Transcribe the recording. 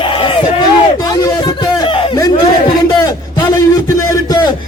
എസ്എഫ്ഐയുടെ തോന്നിവാസത്തെ നെഞ്ചുറപ്പുകൊണ്ട് തലയുയർത്തി നേരിട്ട്.